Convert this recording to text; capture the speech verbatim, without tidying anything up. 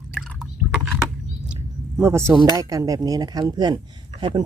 เมื่อผสมได้กันแบบนี้นะคะเพื่อนๆให้